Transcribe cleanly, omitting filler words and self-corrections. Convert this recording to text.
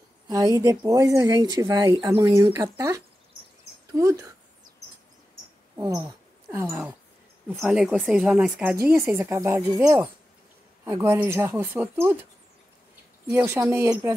Aí depois a gente vai amanhã catar tudo. Ó, olha lá, ó. Não falei com vocês lá na escadinha, vocês acabaram de ver, ó. Agora ele já roçou tudo. E eu chamei ele pra